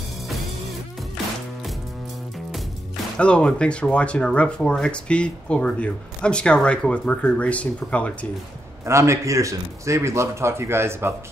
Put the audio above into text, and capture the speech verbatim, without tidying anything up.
Hello, and thanks for watching our Rev four X P overview. I'm Scott Reichel with Mercury Racing Propeller Team. And I'm Nick Peterson. Today we'd love to talk to you guys about the